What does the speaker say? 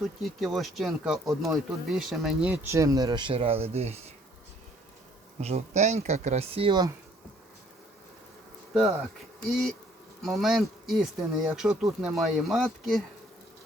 Тут тільки вощинка одної, тут більше ми нічим не розширяли. Дивіться. Жовтенька, красива. Так, і момент істини. Якщо тут немає матки,